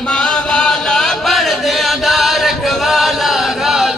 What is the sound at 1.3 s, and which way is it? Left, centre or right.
Chant, centre.